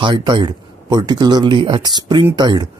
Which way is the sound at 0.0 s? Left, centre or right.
Centre.